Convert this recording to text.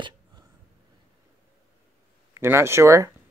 You're not sure?